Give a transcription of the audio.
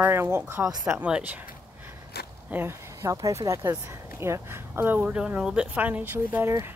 And won't cost that much. Yeah, y'all pray for that because, yeah, although we're doing a little bit financially better,